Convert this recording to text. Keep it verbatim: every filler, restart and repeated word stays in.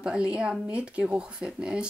Balea mit Geruch, finde ich.